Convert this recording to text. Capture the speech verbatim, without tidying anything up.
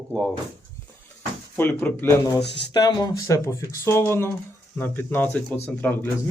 Поклали. Поліпропіленова система, все пофіксовано на п'ятнадцять по центрах для змін.